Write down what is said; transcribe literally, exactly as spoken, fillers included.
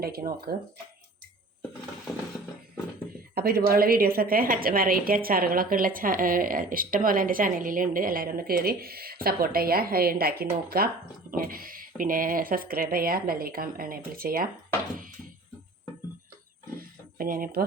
ഉണ്ടാക്കി നോക്ക്. അപ്പോൾ ഇതുപോലുള്ള വീഡിയോസൊക്കെ വെറൈറ്റി അച്ചാറുകളൊക്കെ ഉള്ള ഇഷ്ടം പോലെ എന്റെ ചാനലിലുണ്ട്. എല്ലാവരും ഒന്ന് കയറി സപ്പോർട്ട് ചെയ്യുക, ഉണ്ടാക്കി നോക്കുക, പിന്നെ സബ്സ്ക്രൈബ് ചെയ്യുക, bell icon enable ചെയ്യുക. അപ്പോൾ ഞാനിപ്പോൾ.